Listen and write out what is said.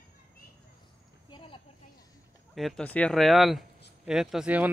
Esto sí es real. Esto sí es una.